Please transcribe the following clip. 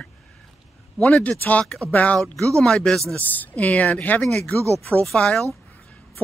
Wanted to talk about Google My Business and having a Google profile.